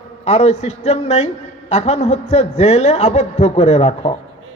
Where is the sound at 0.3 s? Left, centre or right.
Left.